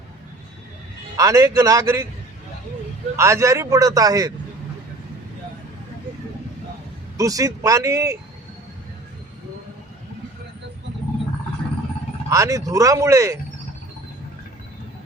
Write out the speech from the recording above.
अनेक नागरिक आजारी पडत आहेत. दूषित पाणी आणि धुरामुळे.